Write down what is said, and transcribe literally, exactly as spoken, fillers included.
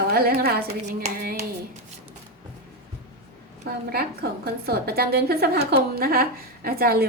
ว่าเรื่องราวจะเป็นยังไง ความรักของคนโสดประจำเดือนพฤษภาคมนะคะ อาจารย์ลืม